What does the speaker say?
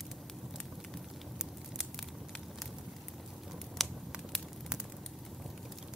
(no speech)